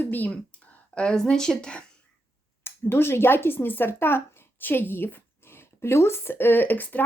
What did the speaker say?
Собі, значить, дуже якісні сорта чаїв, плюс екстракт.